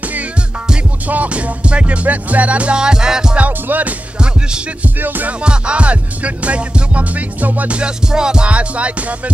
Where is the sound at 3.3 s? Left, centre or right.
Right.